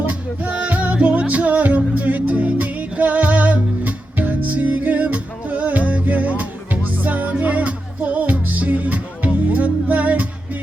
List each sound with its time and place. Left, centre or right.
0.0 s music: right